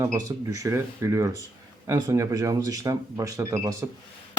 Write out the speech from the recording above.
Basıp düşürebiliyoruz. En son yapacağımız işlem başlata basıp.